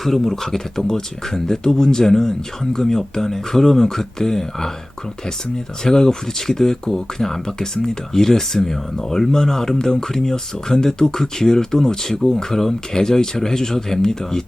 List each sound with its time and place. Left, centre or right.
0.3 s speech: centre
5.8 s speech: left